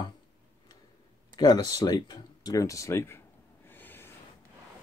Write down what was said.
Go to sleep. Going to sleep.